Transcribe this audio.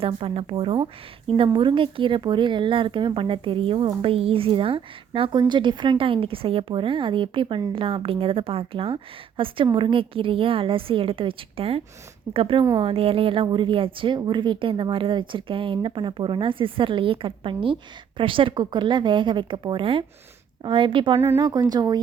தான் பண்ண போகிறோம். இந்த முருங்கைக்கீரை பொரியல் எல்லாருக்குமே பண்ண தெரியும், ரொம்ப ஈஸி தான். நான் கொஞ்சம் டிஃப்ரெண்ட்டாக இன்றைக்கி செய்ய போகிறேன். அது எப்படி பண்ணலாம் அப்படிங்கிறத பார்க்கலாம். ஃபஸ்ட்டு முருங்கைக்கீரையை அலசி எடுத்து வச்சுக்கிட்டேன். அதுக்கப்புறம் அந்த இலையெல்லாம் உருவியாச்சு. உருவிட்டு இந்த மாதிரி தான் வச்சுருக்கேன். என்ன பண்ண போகிறோன்னா, சிஸ்ஸர்லேயே கட் பண்ணி ப்ரெஷர் குக்கரில் வேக வைக்க போகிறேன். எப்படி பண்ணோன்னா கொஞ்சம்.